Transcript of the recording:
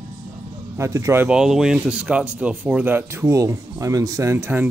I had to drive all the way into Scottsdale for that tool. I'm in Santan